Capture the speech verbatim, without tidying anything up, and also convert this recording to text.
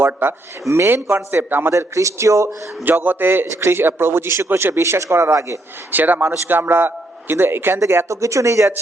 ওয়ার্ডটা main concept আমাদের খ্রিস্টীয় জগতে খ্রিস- প্রভু যীশু খ্রিস্টে বিশ্বাস করার আগে সেটা মানুষকে আমরা কিন্তু এখান থেকে এত কিছু নিয়ে যাচ্ছি।